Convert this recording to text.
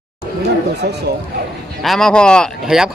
มื้อนั้นตัว 22 มาพ่อขยับ